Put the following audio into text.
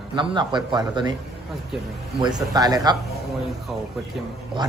น้ำหนักปล่อยๆแล้วตอนนี้ 57ครับ มวยสไตล์อะไรครับ มวยเข่าเปิดเกม วัน